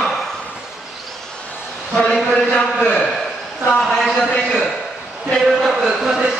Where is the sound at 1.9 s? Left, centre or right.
Centre.